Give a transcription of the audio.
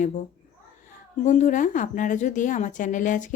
নেব। বন্ধুরা, আপনারা যদি আমার চ্যানেলে আজকে